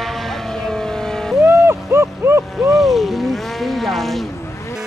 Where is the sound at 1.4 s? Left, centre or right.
Right.